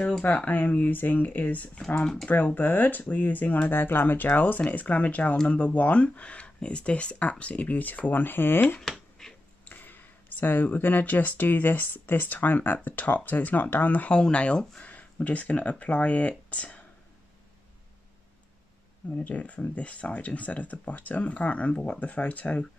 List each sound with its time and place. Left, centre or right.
0.5 s speech: left
2.0 s speech: centre
2.2 s speech: left
4.3 s speech: left
9.2 s a sound: centre
9.7 s speech: left
14.1 s speech: left
19.1 s speech: left